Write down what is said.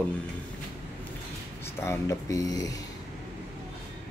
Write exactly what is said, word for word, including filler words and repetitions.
Setahun lebih.